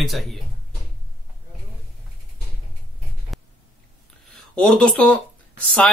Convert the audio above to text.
चाहिए। और दोस्तों।